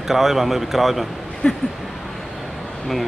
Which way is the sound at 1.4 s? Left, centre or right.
Left.